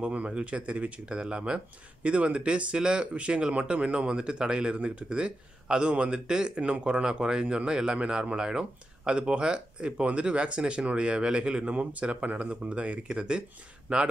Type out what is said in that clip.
ரொம்பவுமே மகிழ்ச்சியாக தெரிவிச்சுக்கிட்டது இல்லாமல் இது வந்துட்டு சில விஷயங்கள் மட்டும் இன்னும் வந்துட்டு தடையில் இருந்துகிட்டு இருக்குது. அதுவும் வந்துட்டு இன்னும் கொரோனா குறைஞ்சோன்னா எல்லாமே நார்மல் ஆகிடும். அது போக இப்போ வந்துட்டு வேக்சினேஷனுடைய வேலைகள் இன்னமும் சிறப்பாக நடந்து கொண்டு தான் இருக்கிறது. நாடு.